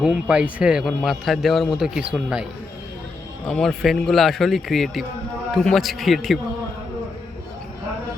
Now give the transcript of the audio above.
ঘুম পাইছে, এখন মাথায় দেওয়ার মতো কিছু নাই। আমার ফ্রেন্ডগুলো আসলেই creative, too much creative.